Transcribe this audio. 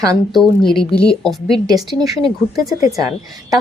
শান্ত নিরিবিলি অফবিট ডেস্টিনেশনে ঘুরতে যেতে চান,